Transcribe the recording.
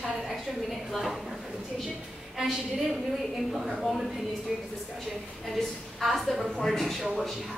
Had an extra minute left in her presentation, and she didn't really input her own opinions during the discussion and just asked the reporter to show what she had.